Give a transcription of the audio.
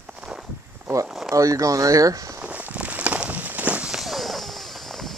What? Oh, you're going right here?